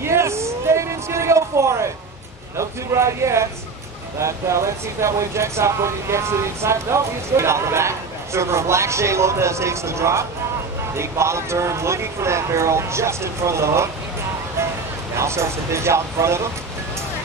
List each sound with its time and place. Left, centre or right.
0.0 s a sound: right
2.5 s speech: right
15.1 s speech: right